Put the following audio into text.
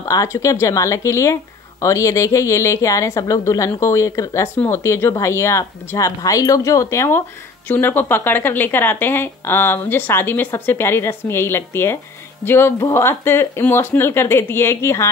आ चुके हैं अब जयमाला के लिए। और ये देखिए, ये लेके आ रहे हैं सब लोग दुल्हन को। एक रस्म होती है जो भाई लोग जो होते हैं वो चूनर को पकड़ कर लेकर आते हैं। मुझे शादी में सबसे प्यारी रस्म यही लगती है, जो बहुत इमोशनल कर देती है कि हाँ।